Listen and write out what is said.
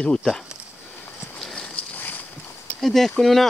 Tutta. Ed eccone una.